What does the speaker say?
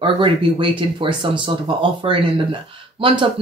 Are going to be waiting for some sort of an offering in the month of